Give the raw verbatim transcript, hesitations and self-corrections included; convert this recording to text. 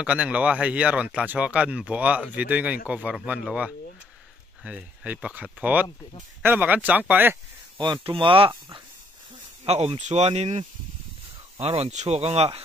Kan eng lo a, hei hi a rawn tlan chhuak a, kan bawh a, video in ka in cover hman lo a. Hei hei pakhat phawt helama kan chang pah e. Awn tuma a awm chuanin a rawn chhuak anga.